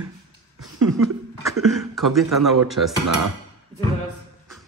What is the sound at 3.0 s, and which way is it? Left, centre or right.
Speech, right.